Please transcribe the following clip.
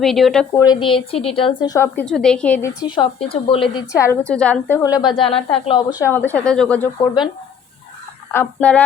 ভিডিওটা করে দিয়েছি, ডিটেলসে সব কিছু দেখিয়ে দিচ্ছি, সব কিছু বলে দিচ্ছি। আর কিছু জানতে হলে বা জানার থাকলে অবশ্যই আমাদের সাথে যোগাযোগ করবেন আপনারা।